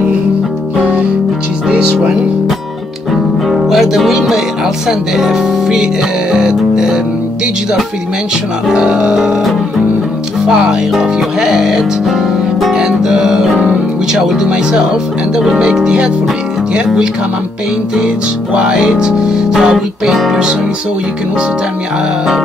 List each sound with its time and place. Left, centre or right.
3.4 s music: centre
8.6 s music: centre
10.4 s music: centre